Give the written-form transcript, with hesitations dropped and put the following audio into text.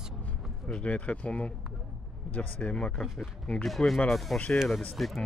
Je lui mettrai ton nom. Je vais dire c'est Emma qui a fait. Donc du coup, Emma l'a tranché, elle a décidé qu'on